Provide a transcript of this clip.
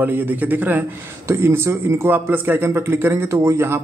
वाले ये देखिए दिख रहे हैं, तो इनको आप प्लस के आइकन पर क्लिक करेंगे तो वो यहाँ।